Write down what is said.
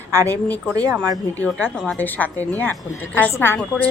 আর এমনি করেই আমার ভিডিওটা তোমাদের সাথে নিয়ে এখন থেকে স্নান করে।